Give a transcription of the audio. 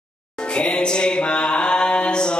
Can't take my eyes.